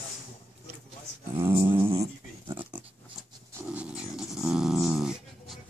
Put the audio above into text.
Go to Verizon.com/PPV.